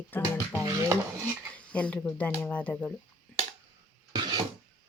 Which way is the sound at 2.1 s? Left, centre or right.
Left.